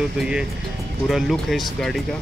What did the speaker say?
तो ये पूरा लुक है इस गाड़ी का।